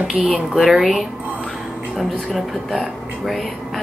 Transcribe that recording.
Chunky and glittery. So I'm just gonna put that right.